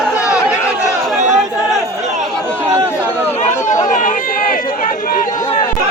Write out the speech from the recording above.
मोठी आघाडी वाढत चाललेली आहे.